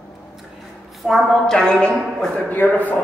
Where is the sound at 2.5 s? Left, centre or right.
Left.